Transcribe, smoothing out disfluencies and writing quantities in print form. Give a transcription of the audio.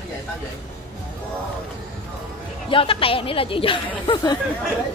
Vô tắt đèn đi là chị vô.